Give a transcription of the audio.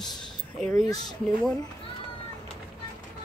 Aries new one.